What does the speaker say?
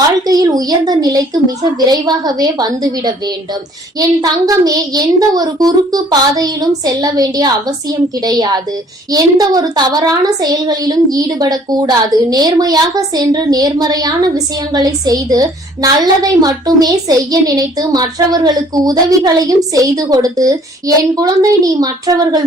வாழ்க்கையில் உயர்ந்த நிலைக்கு மிக விரைவாகவே வந்துவிட வேண்டும். என் தங்கமே, எந்த ஒரு குறுக்கு பாதையிலும் செல்ல வேண்டிய அவசியம் கிடையாது. எந்த ஒரு தவறான செயல்களிலும் ஈடுபடக்கூடாது. நேர்மையாக சென்று நேர்மறையான விஷயங்களை செய்து நல்லதை மட்டுமே செய்ய நினைத்து மற்றவர்களுக்கு உதவிகளையும் செய்து கொடுத்து என் குழந்தை நீ மற்றவர்கள்.